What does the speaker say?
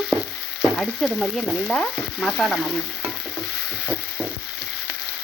அடித்தது மாதிரியே நல்லா மசாலா மாதிரி.